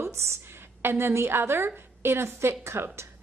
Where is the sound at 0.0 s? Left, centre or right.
Right.